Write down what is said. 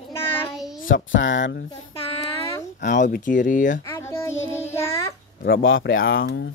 សុខសាន្តឲ្យប្រជារាស្ត្ររបស់ព្រះអង្គ។